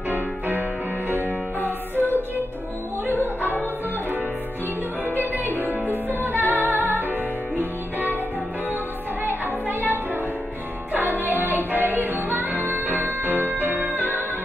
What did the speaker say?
透き通る青空、突き抜けてゆく空、見慣れたものさえ鮮やか、輝いているわ。